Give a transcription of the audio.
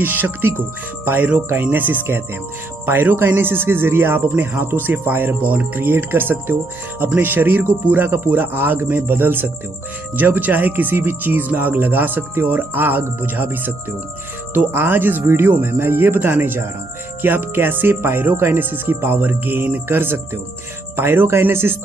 शक्ति को पायरोकाइनेसिस कहते हैं। पायरोकाइनेसिस के जरिए आप अपने हाथों से fire ball create कर सकते हो, अपने शरीर को पूरा का पूरा आग में बदल सकते हो, जब चाहे किसी भी चीज में आग लगा सकते हो और आग बुझा भी सकते हो। तो आज इस वीडियो में मैं ये बताने जा रहा हूँ कि आप कैसे पायरोकाइनेसिस की पावर गेन कर सकते हो। पायरोकाइनेसिस।